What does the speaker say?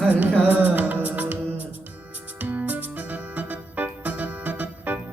ಹರ್ಷ.